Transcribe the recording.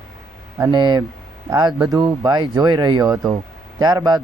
અને આ બધું ભાઈ જોઈ રહ્યો હતો. ત્યારબાદ.